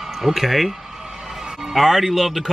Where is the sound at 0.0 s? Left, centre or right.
Centre.